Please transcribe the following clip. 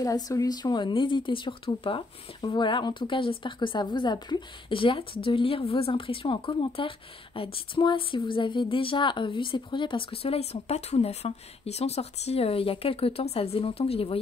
La solution, n'hésitez surtout pas. Voilà, en tout cas, j'espère que ça vous a plu. J'ai hâte de lire vos impressions en commentaire. Dites-moi si vous avez déjà vu ces projets, parce que ceux-là, ils sont pas tout neufs, hein. Ils sont sortis il y a quelques temps, ça faisait longtemps que je les voyais.